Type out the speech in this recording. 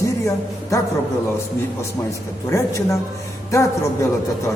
Сірія, так робила Османська Туреччина, так робила татарська.